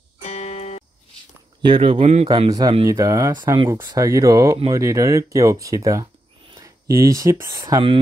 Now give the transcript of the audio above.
여러분 감사합니다. 삼국사기로 머리를 깨웁시다. 23.